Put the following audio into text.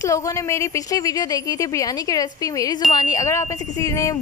लोगों ने मेरी पिछली वीडियो देखी थी बिरयानी की रेसिपी मेरी ज़ुबानी, अगर आप में से किसी ने।